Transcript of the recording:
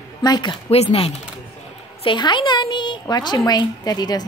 Micah, where's Nanny? Say hi, Nanny. Watch him way that he doesn't.